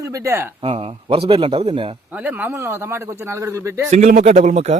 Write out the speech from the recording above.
బిడ్డ. వరుస బెడ్లు అంటావు దీన్ని? లే, మామూలు టమాటాకి వచ్చి 4 అడుగులు బిడ్డ. సింగిల్ మొక్క, డబుల్ మొక్క?